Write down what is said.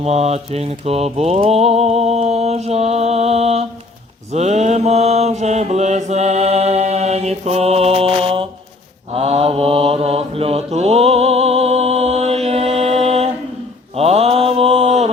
Матінко Божа, зима вже близенько, а ворог лютує, а ворог.